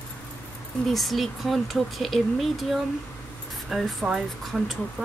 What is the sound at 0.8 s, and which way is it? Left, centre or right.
Speech, centre.